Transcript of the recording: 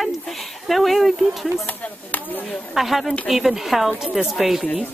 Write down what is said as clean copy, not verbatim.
Noeli Beatrice. I haven't even held this baby.